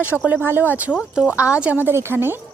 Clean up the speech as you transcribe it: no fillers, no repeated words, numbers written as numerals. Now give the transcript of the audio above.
সকলে ভালো আছো। তো আজ আমাদের এখানে